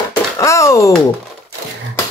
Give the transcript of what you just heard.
Oh!